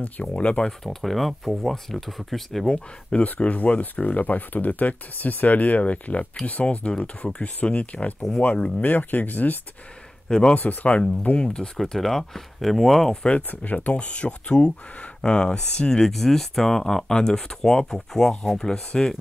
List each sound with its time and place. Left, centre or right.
0.0 s speech: left
0.7 s speech: centre
2.7 s speech: left
10.2 s speech: centre
10.5 s speech: left
11.0 s speech: left; by 13.2 s centre
13.7 s speech: left; by 18.8 s centre